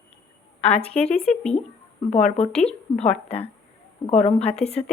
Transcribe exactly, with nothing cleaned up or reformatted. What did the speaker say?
আজকের রেসিপি বরবটির ভর্তা। গরম ভাতের সাথে।